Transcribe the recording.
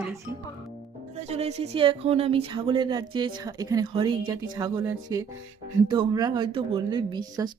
ফেলেছি। চলে এসেছি এখন আমি ছাগলের রাজ্যে। এখানে হরেক জাতি ছাগল আছে। তোমরা হয়তো বললে বিশ্বাস।